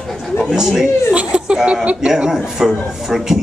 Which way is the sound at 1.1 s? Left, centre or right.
Right.